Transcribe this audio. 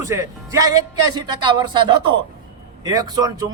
છે, જ્યાં 81% વરસાદ હતો, 144.